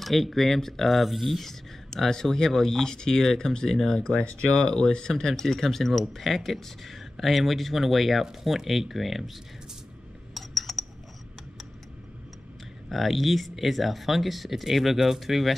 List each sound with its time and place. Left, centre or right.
0.0 s speech: centre
4.0 s speech: left
4.6 s speech: centre
10.3 s a sound: centre
12.9 s speech: centre